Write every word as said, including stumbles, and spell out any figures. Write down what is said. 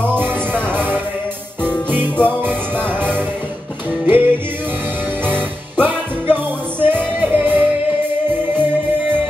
On smiling, keep on smiling. Yeah, you about to go and say.